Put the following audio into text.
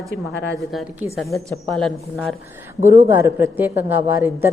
మహారాజు గారికి ఈ సంగతి చెప్పాలనుకున్నారు. గురువుగారు ప్రత్యేకంగా వారిద్దరి.